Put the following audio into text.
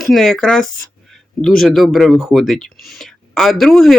Якраз дуже добре виходить. А другий